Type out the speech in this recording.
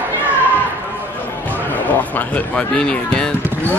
I lost my hood, my beanie again.